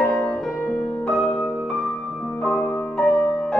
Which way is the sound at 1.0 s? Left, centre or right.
Centre.